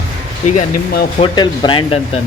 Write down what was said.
ಈಗ ನಿಮ್ಮ hotel brand ಅಂತ.